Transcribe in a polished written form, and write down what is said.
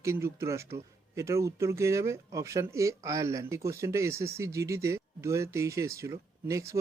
মার্কিন যুক্তরাষ্ট্র। এটার উত্তর কী হয়ে যাবে? Option A, Ireland. এই কোশ্চেনটা এসএসসি জিডিতে 2023-এ এসেছিল। নেক্সট।